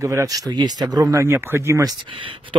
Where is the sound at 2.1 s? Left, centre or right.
Right.